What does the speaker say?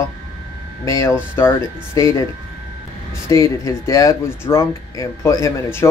Male stated his dad was drunk and put him in a choke.